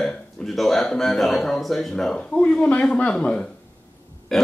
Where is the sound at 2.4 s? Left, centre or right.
Centre.